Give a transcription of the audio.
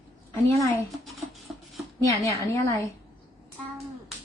อันนี้อะไร เนี่ย อันนี้อะไร ตั้ง